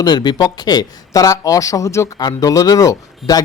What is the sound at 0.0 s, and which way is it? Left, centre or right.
Speech, left.